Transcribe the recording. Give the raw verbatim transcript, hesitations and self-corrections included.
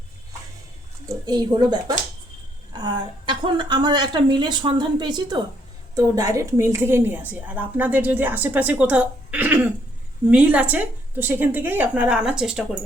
তো এই হলো ব্যাপার। আর এখন আমার একটা মিলের সন্ধান পেয়েছি, তো তো ডাইরেক্ট মিল থেকেই নিয়ে আসি। আর আপনাদের যদি আশেপাশে কোথাও মিল আছে তো সেখান থেকেই আপনারা আনার চেষ্টা করবেন।